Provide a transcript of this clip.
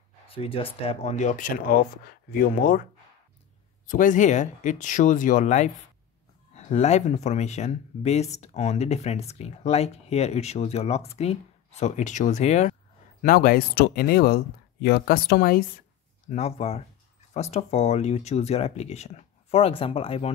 So you just tap on the option of view more. So guys, here it shows your live information based on the different screen. Like here it shows your lock screen, so it shows here. Now guys, to enable your customized navbar, first of all you choose your application. For example, I want